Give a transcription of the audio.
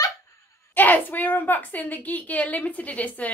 Yes, we are unboxing the GeekGear Limited Edition.